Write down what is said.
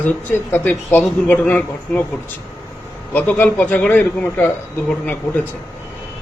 হচ্ছে, তাতে পথ দুর্ঘটনার ঘটনা ঘটছে। গতকাল পচাগড়ে এরকম একটা দুর্ঘটনা ঘটেছে।